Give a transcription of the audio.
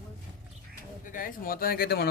Guys మొత్తానికైతే మనం.